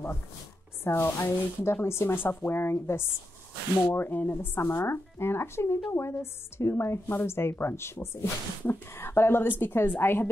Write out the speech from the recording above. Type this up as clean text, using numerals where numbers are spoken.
Look. So I can definitely see myself wearing this more in the summer. And actually, maybe I'll wear this to my Mother's Day brunch. We'll see. But I love this because I have